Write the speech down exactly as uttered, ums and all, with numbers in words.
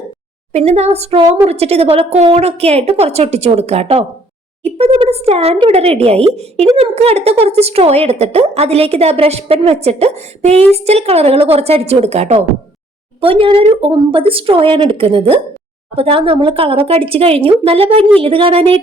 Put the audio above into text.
പിന്നെ ദാ സ്ട്രോ മുറിച്ചിട്ട് ഇതുപോലെ കോണൊക്കെ ആയിട്ട് കുറച്ച് ഒട്ടിച്ചു കൊടുക്കുക കേട്ടോ. ഇപ്പൊ നമ്മുടെ സ്റ്റാൻഡ് ഇവിടെ റെഡിയായി. ഇനി നമുക്ക് അടുത്ത കുറച്ച് സ്ട്രോ എടുത്തിട്ട് അതിലേക്ക് ഇതാ ബ്രഷ് പെൻ വെച്ചിട്ട് പേസ്റ്റൽ കളറുകൾ കുറച്ച് അടിച്ചു കൊടുക്കാം കേട്ടോ. ഇപ്പോൾ ഞാനൊരു ഒമ്പത് സ്ട്രോയാണ് എടുക്കുന്നത്. അപ്പൊ ദാ നമ്മൾ കളറൊക്കെ അടിച്ചു കഴിഞ്ഞു. നല്ല ഭംഗിയില്ല ഇത് കാണാനായിട്ട്?